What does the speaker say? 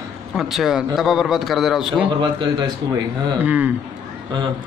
अच्छा, तबाह बर्बाद कर दे रहा उसको। तबाह बर्बाद कर देता इसको मैं। हाँ। हाँ।